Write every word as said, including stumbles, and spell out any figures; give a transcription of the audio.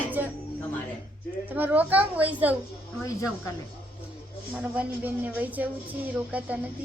તમારે તમારે રોકાવું, વહી જવું? વહી જાઉં કાલે. મારા વાની બેનને વહી જવું છે, રોકાતા નથી.